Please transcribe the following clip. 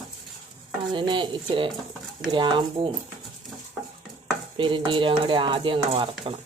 അതിന് ഇച്ചിരി ഗ്രാമ്പും പെരുംജീരകവും കൂടി ആദ്യം അങ്ങ് വറുക്കണം.